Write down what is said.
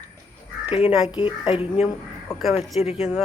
ക്ലീനാക്കി അരിഞ്ഞും ഒക്കെ വെച്ചിരിക്കുന്നത്.